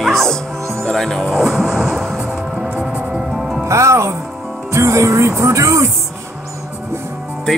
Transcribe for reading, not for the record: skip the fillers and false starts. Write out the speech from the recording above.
That I know of. How do they reproduce? They